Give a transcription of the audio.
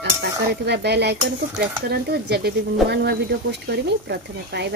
ଆଉ ପାଖରେ ଥିବା ବେଲ୍ ଆଇକନ୍କୁ ପ୍ରେସ୍ କରନ୍ତୁ, ଯେବେ ବି ନୂଆ ନୂଆ ଭିଡ଼ିଓ ପୋଷ୍ଟ କରିବି ପ୍ରଥମେ ପାଇବା।